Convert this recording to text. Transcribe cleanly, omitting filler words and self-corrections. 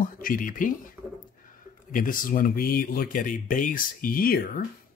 GDP. Again, this is when we look at a base year.